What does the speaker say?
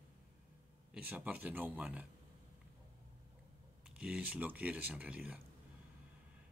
Esa parte no humana, que es lo que eres en realidad.